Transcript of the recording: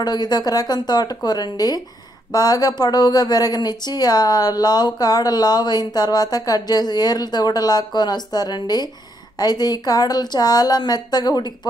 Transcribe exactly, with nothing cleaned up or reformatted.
ఇదొక రకం తోటకూర అండి. బాగా పొడవుగా పెరగనిచ్చి ఆ లావు కాడ లావు అయిన తర్వాత కట్ చేసి ఏర్లతో కూడా లాక్కొని వస్తారండి. అయితే ఈ కాడలు చాలా మెత్తగా ఉడికిపో.